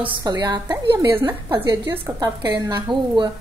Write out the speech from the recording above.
Falei, ah, até ia mesmo, né? Fazia dias que eu tava querendo ir na rua.